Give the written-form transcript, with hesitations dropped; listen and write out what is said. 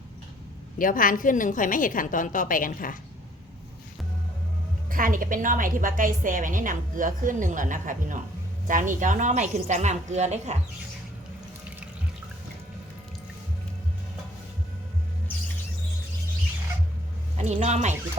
เดี๋ยวผ่านคืนหนึ่งค่อยมาเฮ็ดขั้นตอนต่อไปกันค่ะ ค่ะนี่ก็เป็นหน่อไม้ที่ว่าไก่แช่ไว้ในน้ำเกลือคืนหนึ่งแล้วนะคะ พี่น้อง จากนี้ก็เอาหน่อไม้ขึ้นจากน้ำเกลือเลยค่ะ อันนี้หน่อไม้ที่